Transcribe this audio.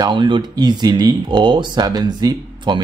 Download easily or 7-zip from